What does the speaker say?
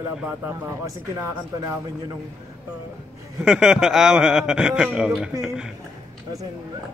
Bata pa ako. Kasi kinakanta namin yun nung As in,